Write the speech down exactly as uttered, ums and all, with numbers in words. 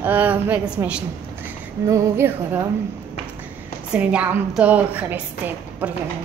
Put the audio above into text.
А, мега смешно. Но вие хора, се надявам да харесате първия.